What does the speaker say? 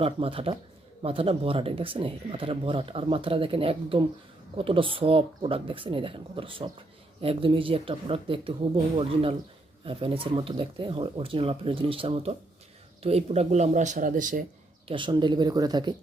মাথাটা ভরাট, দেখছেন? এই মাথাটা ভরাট, আর মাথাটা দেখেন একদম কতটা সফট প্রোডাক্ট, দেখছেন? এই দেখেন কতটা সফট, একদম ইজি একটা প্রোডাক্ট, দেখতে হুবহু অরিজিনাল পেনিসের মতো দেখতে, অরিজিনাল আপনার জিনিসটার মতো। তো এই প্রোডাক্টগুলো আমরা সারা দেশে cash on delivery করে থাকি।